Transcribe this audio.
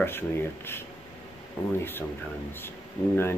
Trust me, it's only sometimes.